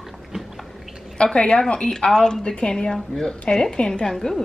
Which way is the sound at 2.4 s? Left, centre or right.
Left.